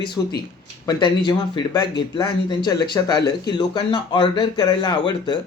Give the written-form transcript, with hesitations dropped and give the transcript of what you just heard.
होती. पण त्यांनी जेव्हा फीडबॅक घेतला आणि त्यांच्या लक्षात आलं की लोकांना ऑर्डर करायला आवडतं.